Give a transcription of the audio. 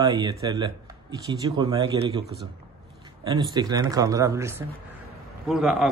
Yeterli. İkinci koymaya gerek yok kızım. En üsttekilerini kaldırabilirsin. Burada.